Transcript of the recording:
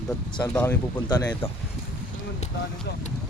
Saan ba kami pupunta na ito?